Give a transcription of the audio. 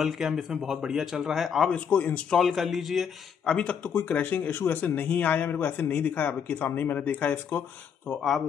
Cam इसमें बहुत बढ़िया चल रहा है। आप इसको इंस्टॉल कर लीजिए। अभी तक तो कोई क्रैशिंग इशू ऐसे नहीं आया, मेरे को ऐसे नहीं दिखा है, आपके सामने ही मैंने देखा है इसको। तो आप।